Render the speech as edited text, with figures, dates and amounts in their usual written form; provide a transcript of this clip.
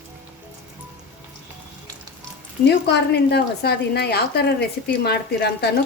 ನೀವು ಕಾರ್ನಿಂದ ಹೊಸ ದಿನ ಯಾವ ಥರ ರೆಸಿಪಿ ಮಾಡ್ತೀರಾ ಅಂತಲೂ.